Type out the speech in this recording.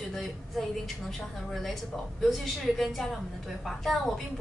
觉得在一定程度上很 relatable，尤其是跟家长们的对话。但我并不。